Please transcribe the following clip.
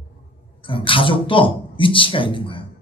그럼 가족도 위치가 있는 거예요.